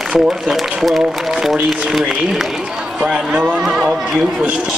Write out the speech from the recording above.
Fourth at 12:43. Brian Millen of Butte was.